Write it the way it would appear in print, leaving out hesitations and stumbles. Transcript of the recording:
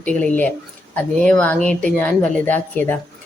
കുട്ടികളില്ലേ, അതിനെ വാങ്ങിയിട്ട് ഞാൻ വലുതാക്കിയതാ.